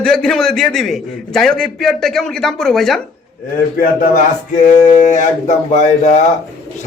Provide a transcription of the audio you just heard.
দু একদিনের মধ্যে দিয়ে দিবে। যাই হোক, এই পেয়ারটা কেমন কি দাম পড়বে ভাইজান? এই পেয়ারটা আজকে একদম ভাই এটা।